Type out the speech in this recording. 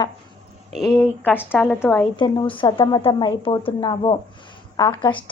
ఏ కష్టాలతో అయితే నువ్వు సతమతం అయిపోతున్నావో ఆ కష్ట.